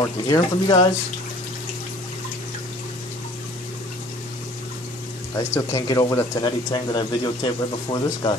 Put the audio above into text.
Forward to hearing from you guys. I still can't get over that Tenneti Tang that I videotaped right before this guy.